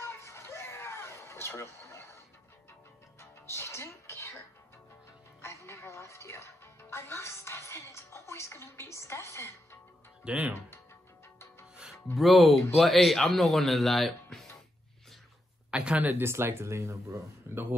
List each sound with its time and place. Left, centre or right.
0.0 s a sound: left
3.2 s music: left
5.4 s a woman's voice: left
10.2 s speech: centre
11.7 s music: centre
12.2 s speech: centre
15.7 s speech: centre
16.0 s speech: right